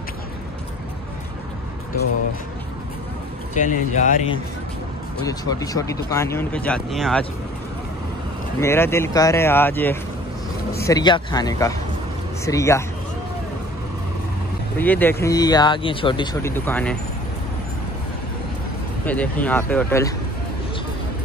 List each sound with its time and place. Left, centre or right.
3.5 s speech: left
5.2 s speech: centre
8.5 s speech: centre
14.8 s speech: centre
19.0 s speech: centre